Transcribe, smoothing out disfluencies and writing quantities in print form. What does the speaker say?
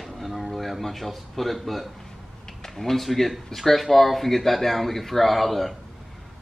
I don't really have much else to put it, but once we get the scratch bar off and get that down, we can figure out how to